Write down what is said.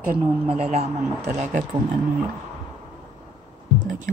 Ganun, malalaman mo talaga kung ano yun. Lagyan.